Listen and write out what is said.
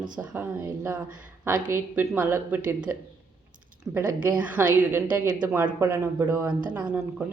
ಸಹ ಎಲ್ಲ ಹಾಗೆ ಇಟ್ಬಿಟ್ಟು ಮಲಗಿಬಿಟ್ಟಿದ್ದೆ. ಬೆಳಗ್ಗೆ 5 ಗಂಟೆಗೆ ಎದ್ದು ಮಾಡ್ಕೊಳ್ಳೋಣ ಬಿಡು ಅಂತ ನಾನು ಅಂದ್ಕೊಂಡೆ.